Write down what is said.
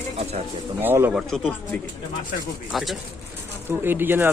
আচ্ছা আর কি, একদম অল ওভার চতুর্দিকে। আচ্ছা, তো এই ডিজাইনের।